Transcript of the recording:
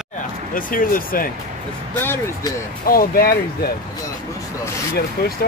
Yeah, let's hear this thing. The battery's dead. Oh, the battery's dead. I got a push start. You got a push start?